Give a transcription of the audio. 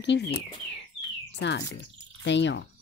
Que ver, sabe? Tem, ó.